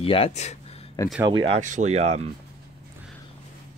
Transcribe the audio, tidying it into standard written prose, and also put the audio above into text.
Yet until we actually